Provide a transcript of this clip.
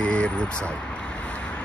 وبساير.